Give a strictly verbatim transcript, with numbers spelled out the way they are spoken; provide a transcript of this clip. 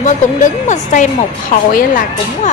Mà cũng đứng mà xem một hồi là cũng.